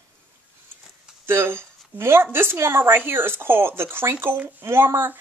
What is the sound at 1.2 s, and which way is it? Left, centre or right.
Speech, right.